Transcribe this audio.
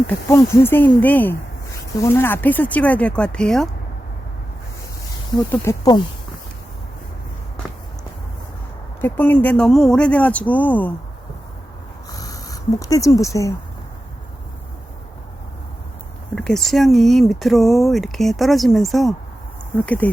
백봉 군생인데 이거는 앞에서 찍어야 될 것 같아요. 이것도 백봉. 백봉인데 너무 오래돼가지고 목대 좀 보세요. 이렇게 수양이 밑으로 이렇게 떨어지면서 이렇게 돼.